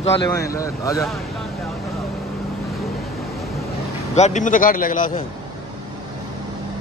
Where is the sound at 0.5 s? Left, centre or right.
Centre.